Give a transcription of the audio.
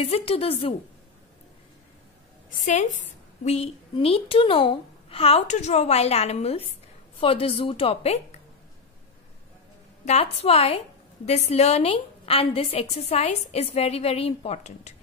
Visit to the zoo. Since we need to know how to draw wild animals for the zoo topic, that's why this learning and this exercise is very, very important.